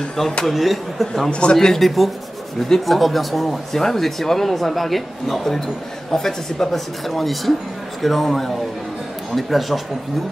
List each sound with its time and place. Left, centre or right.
0.5 s speech: centre
1.3 s speech: left
1.6 s speech: centre